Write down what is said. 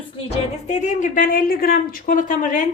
Süsleyeceğiniz. Dediğim gibi ben 50 gram çikolatamı.